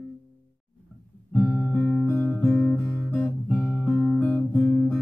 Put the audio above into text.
(no speech)